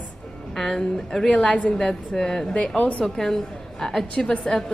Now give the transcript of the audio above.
And realizing that they also can achieve a